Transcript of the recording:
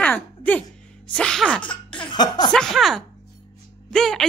De, صحة صحة. De.